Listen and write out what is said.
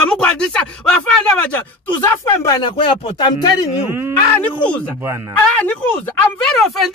Mugwadisa vafana vaja tuzafwembana ku airport. I'm telling you. Ah, nikuuza. Bwana. Ah, nikuuza. I'm very offended.